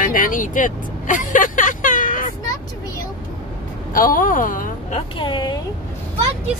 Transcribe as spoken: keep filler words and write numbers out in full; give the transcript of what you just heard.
And then eat it. It's not real poop. Oh, okay. But you